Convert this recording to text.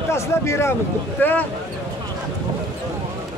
Bittasida beramiz, bitta.